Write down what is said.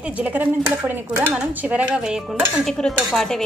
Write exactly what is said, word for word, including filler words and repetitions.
జీలకర్ర మెంతుల పొడిని కూడా మనం చివరగా వేయకుండా పుంటికూరతో పాటే.